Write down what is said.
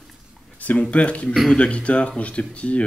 C'est mon père qui me jouait de la guitare quand j'étais petit.